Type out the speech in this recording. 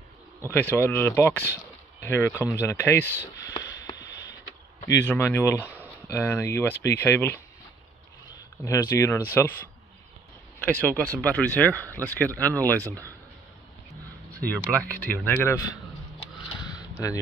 Okay, so out of the box, here it comes in a case, user manual and a USB cable, and here's the unit itself. Okay, so I've got some batteries here. Let's get analyzing. So your black to your negative, and